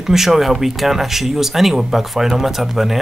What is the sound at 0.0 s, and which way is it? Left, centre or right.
Speech, centre.